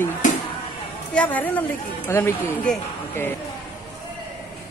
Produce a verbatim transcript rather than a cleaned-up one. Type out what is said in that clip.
Tiap hari nem mriki. Wonten mriki. Nggih. Oke.